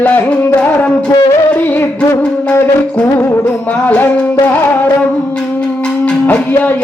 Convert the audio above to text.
அலங்காரம் கோடி புன்னகை கூடும் அலங்காரம். ஐயா.